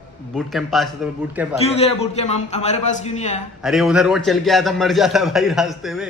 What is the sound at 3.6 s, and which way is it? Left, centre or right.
Speech, centre.